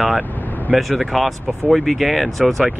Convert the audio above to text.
Not measure the cost before we began. So it's like,